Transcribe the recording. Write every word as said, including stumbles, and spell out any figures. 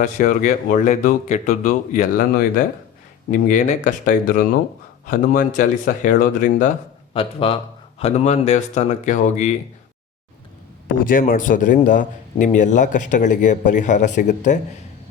ರಾಶಿಯವ್ರಿಗೆ ಒಳ್ಳೆಯದು ಕೆಟ್ಟದ್ದು ಎಲ್ಲನೂ ಇದೆ. ನಿಮ್ಗೇನೇ ಕಷ್ಟ ಇದ್ರೂ ಹನುಮಾನ್ ಚಾಲೀಸ ಹೇಳೋದ್ರಿಂದ ಅಥವಾ ಹನುಮಾನ್ ದೇವಸ್ಥಾನಕ್ಕೆ ಹೋಗಿ ಪೂಜೆ ಮಾಡಿಸೋದ್ರಿಂದ ನಿಮ್ಮ ಎಲ್ಲ ಕಷ್ಟಗಳಿಗೆ ಪರಿಹಾರ ಸಿಗುತ್ತೆ.